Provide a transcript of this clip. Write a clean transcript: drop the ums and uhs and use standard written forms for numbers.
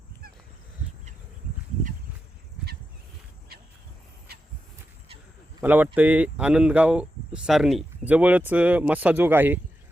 मला वाटतंय आनंदगाव सारणी जवळच मस्साजोग आहे.